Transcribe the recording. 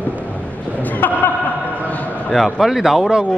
야, 빨리 나오라고.